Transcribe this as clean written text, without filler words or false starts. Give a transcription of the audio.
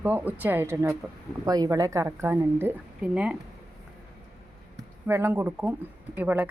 ഇപ്പോൾ ഉച്ചയായിട്ടുണ്ട്. അപ്പോൾ ഇവളെ കറക്കാനുണ്ട്. പിന്നെ വെള്ളം കൊടുക്കും, ഇവളെ.